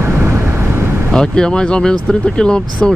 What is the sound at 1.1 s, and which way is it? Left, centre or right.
Speech, centre.